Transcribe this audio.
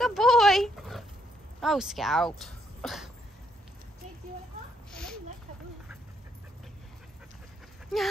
Good boy. Oh, Scout. Jake, do you want to come? I know you like Taboo.